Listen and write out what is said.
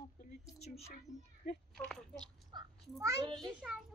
چی میشه؟